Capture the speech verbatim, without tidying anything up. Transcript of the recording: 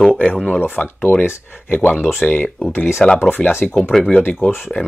Es uno de los factores que cuando se utiliza la profilaxis con probióticos, en